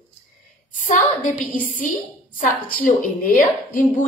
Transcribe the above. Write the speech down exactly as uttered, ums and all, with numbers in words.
Ça, depuis ici, ça, ti lor N R, li'nn.